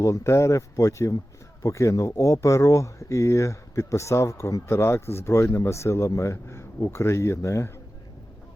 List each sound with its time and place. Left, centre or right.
0.0 s speech: left